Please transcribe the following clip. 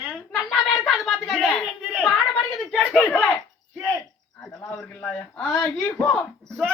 நல்லாவே இருக்காது பாத்துக்கங்க. பாட மரியாதை கெடுத்து. அதெல்லாம் அவருக்கு இல்லையா? ஈகோ.